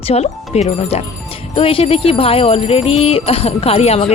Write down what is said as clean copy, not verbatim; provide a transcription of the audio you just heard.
চলো বেরোনো যাক। তো এসে দেখি ভাই অলরেডি গাড়ি আমাকে।